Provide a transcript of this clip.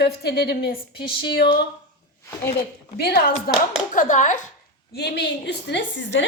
Köftelerimiz pişiyor. Evet, birazdan bu kadar yemeğin üstüne sizlere.